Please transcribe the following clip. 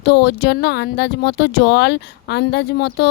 তো ওর জন্য আন্দাজ মতো জল, আন্দাজ মতো।